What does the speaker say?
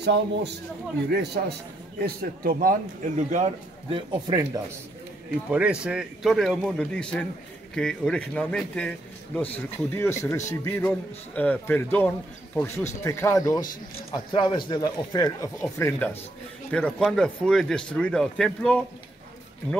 Salmos i rezas, este toman el lugar de ofrendas. I por eso todo el mundo dizen ke orijinalmente los djudios resivieron perdon por sus pekados a traves de las ofrendas. Pero kuando fue destruido el templo, no